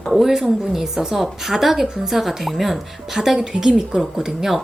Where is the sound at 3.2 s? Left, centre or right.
Centre.